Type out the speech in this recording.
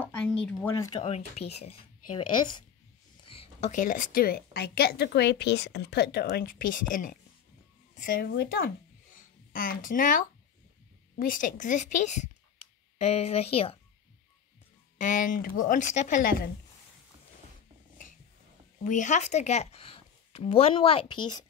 I need one of the orange pieces. Here it is. Okay, let's do it. I get the grey piece and put the orange piece in it. So we're done. And now we stick this piece over here. And we're on step 11. We have to get one white piece.